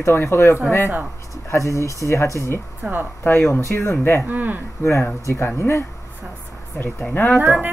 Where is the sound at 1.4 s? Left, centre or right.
Left.